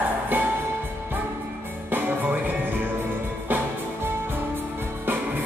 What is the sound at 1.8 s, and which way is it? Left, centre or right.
Music, right.